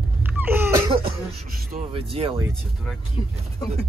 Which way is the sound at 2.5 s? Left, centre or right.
Centre.